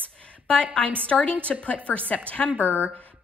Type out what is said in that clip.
But I'm starting to put for September.